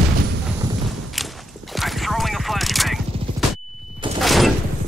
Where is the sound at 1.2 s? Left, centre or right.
Centre.